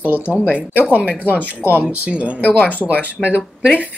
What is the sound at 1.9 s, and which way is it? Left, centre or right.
Speech, right.